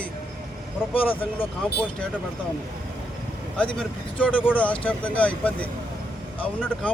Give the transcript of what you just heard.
పురపాలక సంఘంలో కాంపోస్ట్ ఏట పెడతా ఉన్నాం. అది మరి ప్రతి చోట కూడా రాష్ట్ర వ్యాప్తంగా ఇబ్బంది. ఆ ఉన్నట్టు.